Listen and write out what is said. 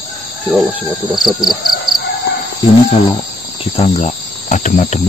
Ya Allah, satu satu. Ini kalau kita nggak adem-adem.